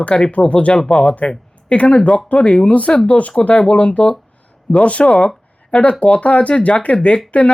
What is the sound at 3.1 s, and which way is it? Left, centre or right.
Speech, left.